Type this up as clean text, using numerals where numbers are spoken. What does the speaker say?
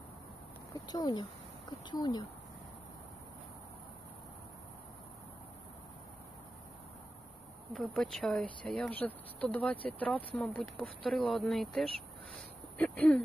Катюня, Катюня. Вибачаюся, я вже 120 разів, мабуть, повторила одне і те ж.